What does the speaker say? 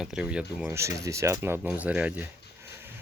Я думаю, 60 на одному заряді.